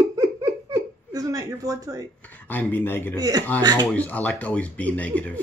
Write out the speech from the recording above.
Isn't that your blood type? I'm B negative. Yeah. I like to always be negative.